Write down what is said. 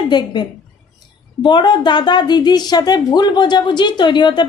দেখবেন। বড় দাদা দিদির সাথে ভুল বোঝাবুঝি তৈরি হতে।